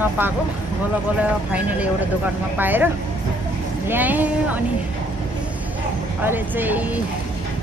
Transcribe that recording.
नपाएको, बल्ल बल्ल फाइनली एउटा दोकानमा पाएर ल्याएँ। अनि अहिले चाहिँ।